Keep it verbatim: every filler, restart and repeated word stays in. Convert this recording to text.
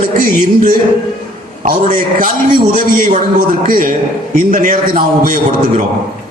இன்று அவருடைய கல்வி உதவியை வழங்குவதற்கு இந்த நேரத்தை நாம் உபயோகப்படுத்துகிறோம்.